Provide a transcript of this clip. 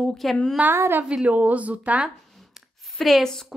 Que é maravilhoso, tá? Fresco.